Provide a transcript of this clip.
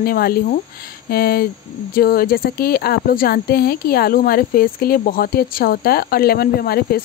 वाली हूँ। जो जैसा कि आप लोग जानते हैं कि आलू हमारे फेस के लिए बहुत ही अच्छा होता है और लेमन भी हमारे फेस।